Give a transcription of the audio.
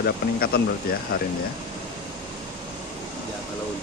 Ada peningkatan berarti ya hari ini ya? Ya, kalau.